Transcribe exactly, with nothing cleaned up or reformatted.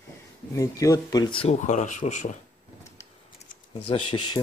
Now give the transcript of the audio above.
Метет пыльцу, хорошо, что защищено.